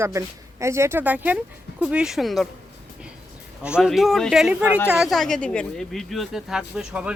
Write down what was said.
যাবেন। এই যে এটা দেখেন, খুবই সুন্দর। শুধু ডেলিভারি চার্জ আগে দিবেন। এই ভিডিওতে থাকবে সবার।